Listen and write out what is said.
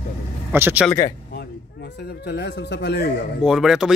अच्छा चल के। हाँ जी, वहाँ से जब चला है सबसे पहले ही हुआ भाई। बहुत बढ़िया। तो।